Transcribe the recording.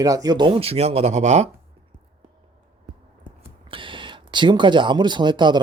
이거 너무 중요한 거다. 봐봐. 지금까지 아무리 선했다 하더라도.